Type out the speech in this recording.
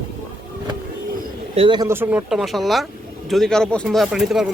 এই দেখেন দর্শক নটটা মাশাআল্লাহ, যদি কারো পছন্দ হয় আপনি নিতে পারবেন।